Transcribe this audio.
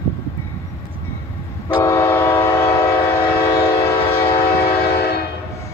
(no speech)